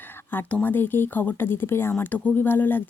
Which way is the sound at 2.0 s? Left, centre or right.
Centre.